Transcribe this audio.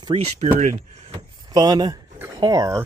Free-spirited, fun car.